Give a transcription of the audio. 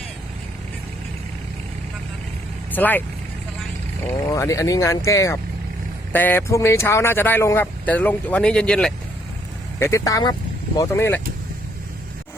สไลด์ โอ้อันนี้งานแก้ครับ แต่พรุ่งนี้เช้าน่าจะได้ลงครับ แต่ลงวันนี้เย็นๆแหละ เดี๋ยวติดตามครับบอกตรงนี้แหละ